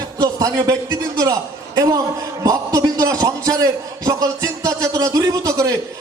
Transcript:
স্থানীয় ব্যক্তিবৃন্দরা এবং ভক্তবৃন্দরা সংসারের সকল চিন্তা চেতনা দূরীভূত করে।